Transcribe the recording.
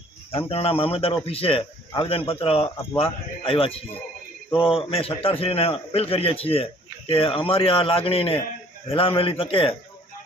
જામકંડોરણા મામલતદાર ઓફિસે આવેદનપત્ર આપવા આવ્યા છીએ. તો અમે સરકારશ્રીને અપીલ કરીએ છીએ કે અમારી આ લાગણીને વહેલામાં વહેલી તકે.